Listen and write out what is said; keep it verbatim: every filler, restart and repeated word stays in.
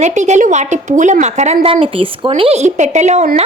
తేనెటీగలు వాటి పూల మకరందాన్ని తీసుకొని ఈ పెట్టెలో ఉన్న.